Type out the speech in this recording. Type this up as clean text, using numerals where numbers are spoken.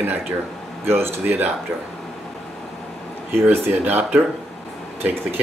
Connector goes to the adapter. Here is the adapter. Take the